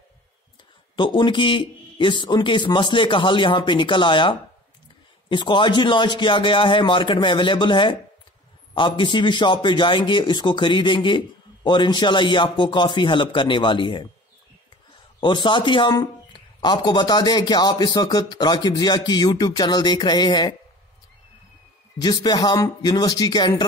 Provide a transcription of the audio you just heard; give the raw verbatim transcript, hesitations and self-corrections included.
तो उनकी इस उनके इस मसले का हल यहाँ पे निकल आया। इसको आज ही लॉन्च किया गया है, मार्केट में अवेलेबल है। आप किसी भी शॉप पे जाएंगे, इसको खरीदेंगे और इंशाल्लाह ये आपको काफ़ी हेल्प करने वाली है। और साथ ही हम आपको बता दें कि आप इस वक्त राकिब ज़िया की यूट्यूब चैनल देख रहे हैं, जिस पे हम यूनिवर्सिटी के एंट्रेंस।